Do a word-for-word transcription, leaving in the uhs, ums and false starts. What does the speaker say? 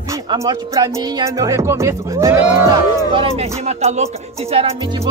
A morte pra mim é meu recomeço. Na minha vida, agora minha rima tá louca. Sinceramente.